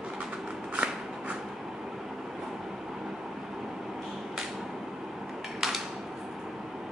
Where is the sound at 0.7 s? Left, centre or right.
Centre.